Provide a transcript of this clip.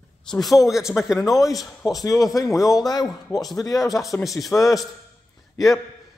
So before we get to making a noise, what's the other thing we all know? Watch the videos, ask the missus first. Yep.